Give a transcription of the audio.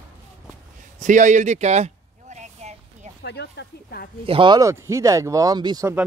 Szia, Ildike! Jó reggelt, szia! Fagyott a cicát? Hallod? Hideg van, viszont.